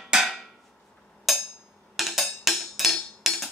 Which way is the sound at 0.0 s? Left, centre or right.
Centre.